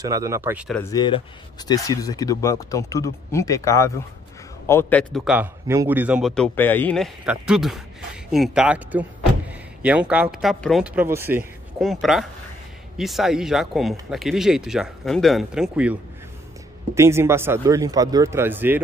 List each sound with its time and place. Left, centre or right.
0.0 s speech: centre
0.9 s speech: centre